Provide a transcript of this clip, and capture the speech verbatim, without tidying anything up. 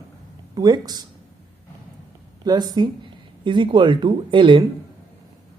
Two x plus c is equal to ln.